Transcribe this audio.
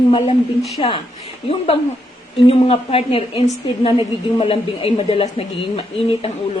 Malambing siya. Yung bang inyong mga partner, instead na nagiging malambing ay madalas nagiging mainit ang ulo.